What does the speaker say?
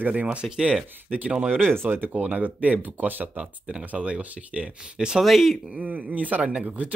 が電話してきて、で、昨日の夜、そうやってこう殴ってぶっ壊しちゃったっつってなんか謝罪をしてきて、で、謝罪にさらになんか愚痴